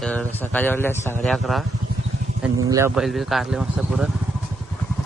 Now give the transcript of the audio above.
तर सकाळी वाजले 11:30. तर निघल्या, बैल बिल कारले मस्त पुरं.